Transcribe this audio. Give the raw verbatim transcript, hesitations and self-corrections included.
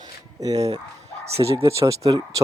E, silecekleri çalıştır,